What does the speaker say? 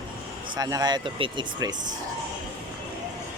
Sana kaya ito Pit Express.